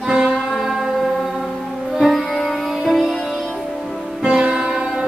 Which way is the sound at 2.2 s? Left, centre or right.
Centre.